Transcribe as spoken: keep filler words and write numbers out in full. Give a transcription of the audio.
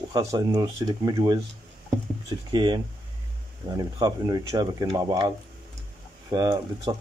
وخاصة انه السلك مجوز سلكين، يعني بتخاف انه يتشابكن مع بعض، فبتسقط.